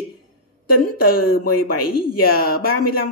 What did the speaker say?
Tính từ 17 giờ 35.